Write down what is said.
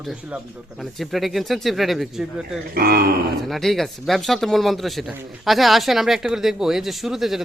বেশি লাভ দরকার। মানে চিপ রেটে কিনছেন, চিপ রেটে বিক্রি। চিপ রেটে। আচ্ছা, না ঠিক আছে, ব্যবসা তো মূল মন্ত্র সেটা। আচ্ছা আসেন, আমরা একটা করে দেখবো। এই যে শুরুতে যেটা।